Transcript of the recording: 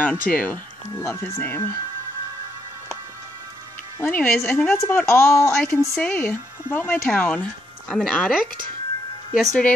Too. Love his name. Well, anyways, I think that's about all I can say about my town. I'm an addict. Yesterday.